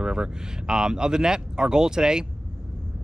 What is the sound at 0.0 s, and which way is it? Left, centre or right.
Speech, right.